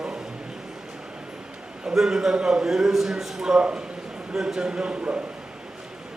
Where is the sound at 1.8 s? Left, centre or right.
Centre.